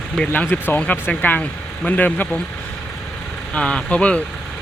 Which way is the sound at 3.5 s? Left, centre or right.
Centre.